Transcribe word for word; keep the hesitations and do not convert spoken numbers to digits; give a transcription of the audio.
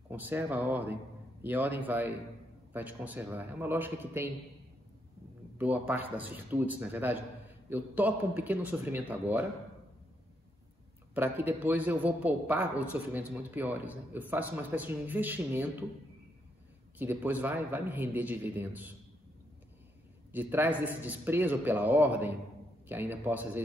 Conserva a ordem e a ordem vai, vai te conservar. É uma lógica que tem boa parte das virtudes, não é verdade? Eu topo um pequeno sofrimento agora, para que depois eu vou poupar outros sofrimentos muito piores, né? Eu faço uma espécie de investimento que depois vai, vai me render dividendos. De trás desse desprezo pela ordem, que ainda posso às vezes